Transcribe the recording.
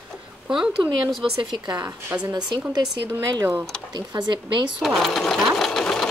Quanto menos você ficar fazendo assim com o tecido, melhor. Tem que fazer bem suave, tá?